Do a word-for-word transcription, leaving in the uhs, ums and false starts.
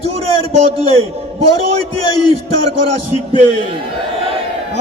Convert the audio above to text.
খেজুরের বদলে বড়ই দিয়ে ইফতার করা শিখবে।